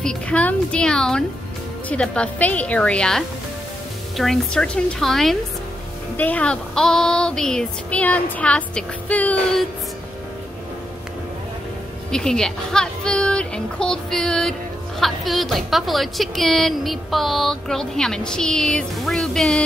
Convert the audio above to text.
If you come down to the buffet area during certain times, they have all these fantastic foods. You can get hot food and cold food. Hot food like buffalo chicken, meatball, grilled ham and cheese, Reuben.